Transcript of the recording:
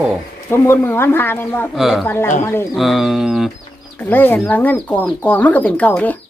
สมมุติมื้อวันพระแม่นบ่ เออ เลยฝันล่างหัวเลข เออ ก็เลยเห็นว่าเงินกอง กองมันก็เป็นเก้าเด้